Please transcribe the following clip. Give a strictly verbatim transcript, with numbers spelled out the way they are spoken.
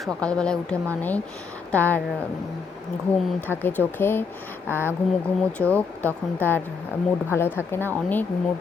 সকালবেলায় উঠে মানেই তার ঘুম থাকে চোখে, ঘুমু ঘুমু চোখ, তখন তার মুড ভালো থাকে না, অনেক মুড।